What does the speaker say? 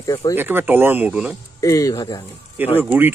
একেবাৰে তলৰ মূৰটো নহয়, এইভাগে আনিম। এইটো গুৰি।